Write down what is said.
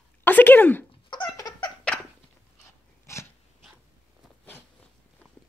Also get him!